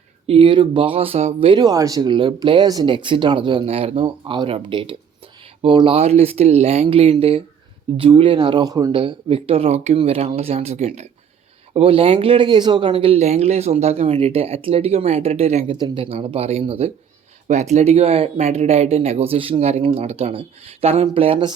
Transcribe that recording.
ഈ ഒരു ബാസ വരും ആഴ്ചകളിൽ പ്ലേയേഴ്സിന്റെ എക്സിറ്റ് നടത്തുമെന്നായിരുന്നു ആ ഒരു അപ്ഡേറ്റ്. അപ്പോൾ ആ ഒരു ലിസ്റ്റിൽ ലാംഗ്ലി ഉണ്ട്, ജൂലിയൻ അറോഹോ ഉണ്ട്, വിക്ടർ റോക്കും വരാനുള്ള ചാൻസൊക്കെ ഉണ്ട്. അപ്പോൾ ലാംഗ്ലിയുടെ കേസ് നോക്കുകയാണെങ്കിൽ ലാംഗ്ലിയെ സ്വന്തമാക്കാൻ വേണ്ടിയിട്ട് അത്ലറ്റിക്കോ മാഡ്രിഡ് രംഗത്തുണ്ടെന്നാണ് പറയുന്നത്. അപ്പോൾ അത്ലറ്റിക്കോ മാഡ്രിഡായിട്ട് നെഗോസിയേഷനും കാര്യങ്ങളും നടത്തുകയാണ്. കാരണം പ്ലെയറിന്റെ